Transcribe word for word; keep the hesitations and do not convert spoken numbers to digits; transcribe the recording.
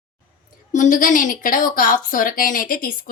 ముందుగా నేను ఇక్కడ ఒక హాఫ్ సొరకాయనైతే తీసుకున్నాను.